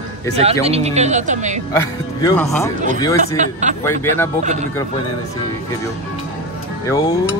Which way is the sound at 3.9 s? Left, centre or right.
Centre.